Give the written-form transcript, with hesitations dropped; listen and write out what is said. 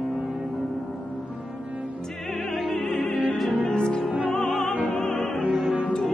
Der Himmelsknabe.